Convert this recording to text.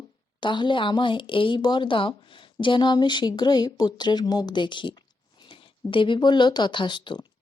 তাহলে আমায় এই বর দাও যেন আমি শীঘ্রই পুত্রের মুখ দেখি। দেবী বলল, তথাস্তু।